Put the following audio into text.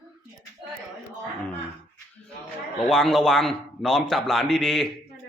ระวังระวังน้อมจับหลานดีๆ